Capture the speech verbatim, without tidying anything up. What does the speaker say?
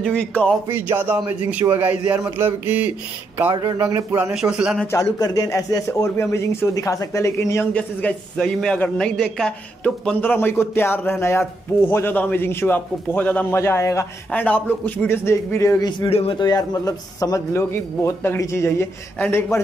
जो कि काफ़ी ज़्यादा अमेजिंग शो है गाइज यार। मतलब कि कार्टून नेटवर्क ने पुराने शो लाना चालू कर दिया, ऐसे ऐसे और भी अमेजिंग शो दिखा सकता है। लेकिन young justice guys सही में अगर नहीं देखा है तो पंद्रह मई को तैयार रहना यार, बहुत ज़्यादा अमेजिंग शो है, आपको बहुत ज़्यादा मज़ा आएगा। एंड आप लोग कुछ वीडियोस देख भी रहे होगे इस वीडियो में, तो यार मतलब समझ लो कि बहुत तगड़ी चीज़ है ये। एंड एक बार।